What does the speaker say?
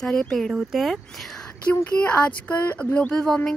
सारे पेड़ होते हैं, क्योंकि आजकल ग्लोबल वार्मिंग।